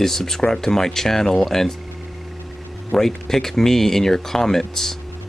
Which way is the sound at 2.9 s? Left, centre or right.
Centre.